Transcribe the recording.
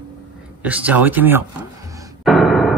よし、じゃあ置いてみよう。